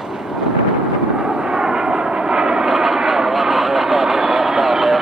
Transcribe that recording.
(no speech)